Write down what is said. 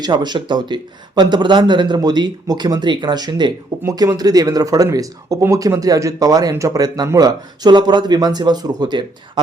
आवश्यकता होती. पंतप्रधान नरेंद्र मोदी, मुख्यमंत्री एकनाथ शिंदे, उपमुख्यमंत्री देवेंद्र फडणवीस, उपमुख्यमंत्री अजित पवार यांच्या प्रयत्नांमुळे सोलापुरात विमानसेवा सुरू होते.